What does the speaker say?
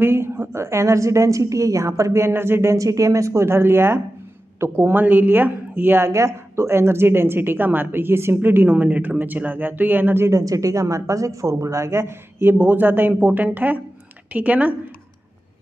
भी energy density है, यहाँ पर भी एनर्जी डेंसिटी है, मैं इसको इधर लिया है तो कॉमन ले लिया, ये आ गया। तो एनर्जी डेंसिटी का हमारे पास ये सिंपली डिनोमिनेटर में चला गया, तो ये एनर्जी डेंसिटी का हमारे पास एक फॉर्मूला आ गया। ये बहुत ज़्यादा इंपॉर्टेंट है, ठीक है ना।